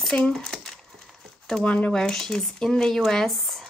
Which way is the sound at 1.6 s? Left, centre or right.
Centre.